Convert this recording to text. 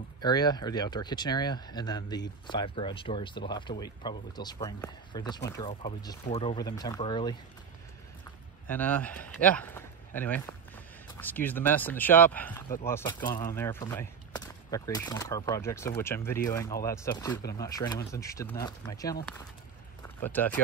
area, or the outdoor kitchen area, and then the 5 garage doors that'll have to wait probably till spring. For this winter, I'll probably just board over them temporarily. And yeah, anyway, excuse the mess in the shop, but a lot of stuff going on there for my recreational car projects, of which I'm videoing all that stuff too, but I'm not sure anyone's interested in that for my channel. But if you